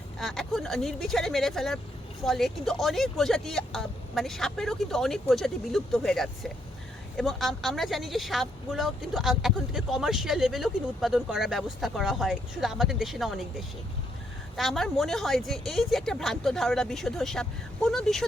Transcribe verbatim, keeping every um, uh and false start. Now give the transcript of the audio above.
এখন নির্বিচারে মেরে ফেলার ফলে কিন্তু অনেক প্রজাতি, মানে সাপেরও কিন্তু অনেক প্রজাতি বিলুপ্ত হয়ে যাচ্ছে। এবং আমরা জানি যে সাপগুলো কিন্তু এখন থেকে কমার্শিয়াল লেভেলেও কিন্তু উৎপাদন করার ব্যবস্থা করা হয়, শুধু আমাদের দেশে না, অনেক দেশেই। তা আমার মনে হয় যে এই যে একটা ভ্রান্ত ধারণা বিষধর সাপ, কোনো বিষধর।